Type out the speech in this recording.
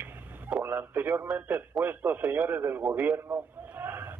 Con lo anteriormente expuesto, señores del gobierno,